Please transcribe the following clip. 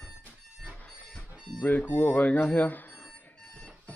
Vækkeur ringer her.